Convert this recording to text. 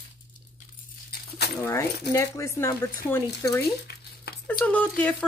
All right, necklace number 23. It's a little different.